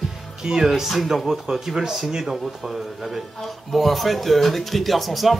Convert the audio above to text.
Qui veulent signer dans votre label? Bon, en fait, les critères sont simples.